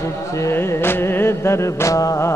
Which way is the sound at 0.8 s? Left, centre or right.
Left.